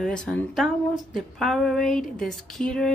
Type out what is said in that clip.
Centavos, de Powerade, de Skittles.